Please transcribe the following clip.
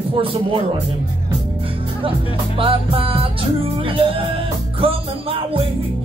Pour some water on him. But my true love coming my way.